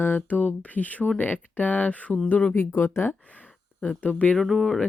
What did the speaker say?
তো ভীষণ একটা সুন্দর অভিজ্ঞতা। তো বেরোনোর।